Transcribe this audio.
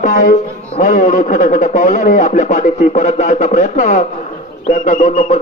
हळूहळू छोट्या छोट्या पावलाने आपल्या पाठीशी परत जायचा प्रयत्न त्यांचा 2 नंबर.